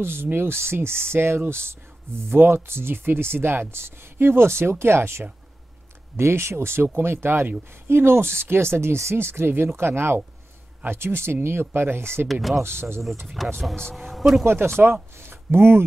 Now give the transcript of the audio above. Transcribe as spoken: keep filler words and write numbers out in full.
Os meus sinceros votos de felicidades. E você, o que acha? Deixe o seu comentário e não se esqueça de se inscrever no canal. Ative o sininho para receber nossas notificações. Por enquanto é só. Muito.